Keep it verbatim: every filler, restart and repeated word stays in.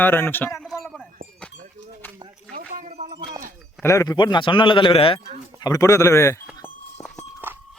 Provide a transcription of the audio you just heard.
ரெண்டு நிமிஷம் தலைவர். இப்படி போட்டு நான் சொன்னேன்ல தலைவரே, அப்படி போடுங்க தலைவரே.